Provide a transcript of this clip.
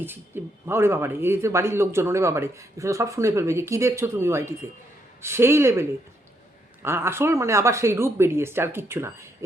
ওরে বাবারে, এই তো বাড়ির লোকজন, ওরে বাবারে, এসব সব শুনে ফেলবে যে কী দেখছো তুমি ওয়াইটিতে, সেই লেভেলে। আর আসল মানে আবার সেই রূপ বেরিয়ে এসছে, আর কিচ্ছু না।